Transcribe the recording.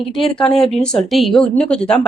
பண்ணிக்கிட்டே இருக்கானே அப்படின்னு சொல்லிட்டு இவ இன்னும் கொஞ்சம் தான்.